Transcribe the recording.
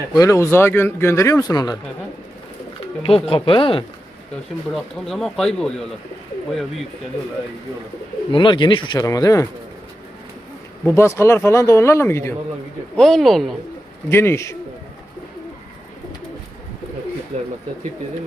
Böyle uzağa gönderiyor musun onları? Hı hı. Ya Topkapı he? Ya şimdi bıraktığım zaman kayboluyorlar. Bayağı bir yükseliyorlar, gidiyorlar. Bunlar geniş uçar ama değil mi? Bu baskalar falan da onlarla mı gidiyor? Onlarla gidiyor. Allah Allah. Geniş. Ya tipler mesela tip dedim.